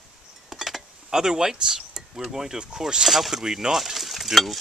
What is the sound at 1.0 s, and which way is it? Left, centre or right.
Speech, centre.